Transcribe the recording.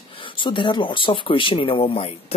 So there are lots of questions in our mind.